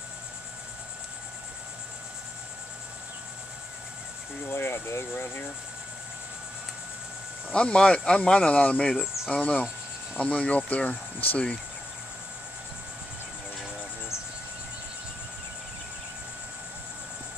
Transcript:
You can lay out, Doug, around here. I might not have made it. I don't know. I'm gonna go up there and see. Around here.